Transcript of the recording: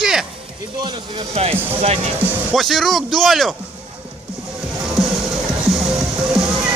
И долю завершай, задний. После рук долю.